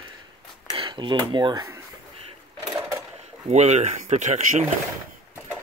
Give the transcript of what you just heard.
A little more weather protection.